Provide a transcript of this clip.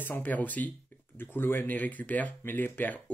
En perd aussi. Du coup, l'OM les récupère, mais les perd.